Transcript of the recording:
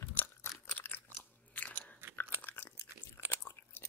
(no speech)